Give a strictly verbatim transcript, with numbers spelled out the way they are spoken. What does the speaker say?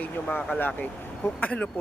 Inyo, mga kalaki, kung ano po.